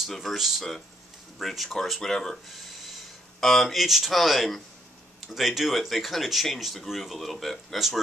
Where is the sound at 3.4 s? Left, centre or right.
Centre.